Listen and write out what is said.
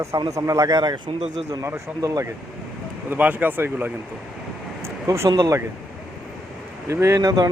সামনে সামনে লাগায় রাখে সৌন্দর্যের জন্য, অনেক সুন্দর লাগে। বাঁশ গাছ এগুলো কিন্তু খুব সুন্দর লাগে। বিভিন্ন ধরনের।